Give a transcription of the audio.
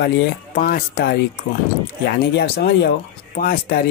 वाली है 5 तारीख को, यानी कि आप समझ जाओ 5 तारीख।